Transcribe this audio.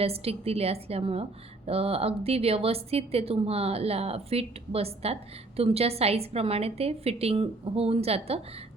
Elastic दिले असल्यामुळं अगदी व्यवस्थित ते तुम्हाला फिट बसतात. तुमच्या साईजप्रमाणे ते फिटिंग होऊन जातं.